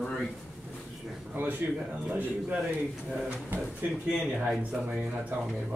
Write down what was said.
Right. Unless you got a tin can you're hiding somewhere you're not telling me about.